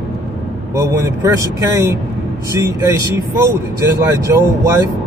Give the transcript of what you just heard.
But when the pressure came, she folded, just like Job's wife.